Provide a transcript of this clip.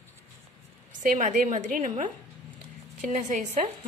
Same அதே மாதிரி நம்ம சின்ன சைஸை.